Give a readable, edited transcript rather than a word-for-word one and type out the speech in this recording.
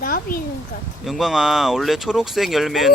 나비 같아. 영광아, 원래 초록색 열매.